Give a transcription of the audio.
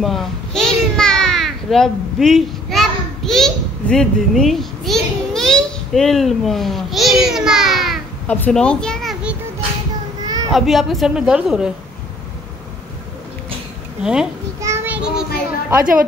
इल्मा। रब्बी रब्बी ज़िदनी ज़िदनी इल्मा। इल्मा। अब सुनाओ। अभी तो दे दो ना। अभी आपके सर में दर्द हो रहा है हैं? अच्छा।